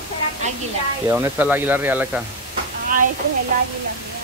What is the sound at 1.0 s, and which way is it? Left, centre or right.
Speech, centre.